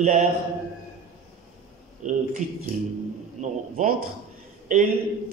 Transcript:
L'air quitte nos ventres. Il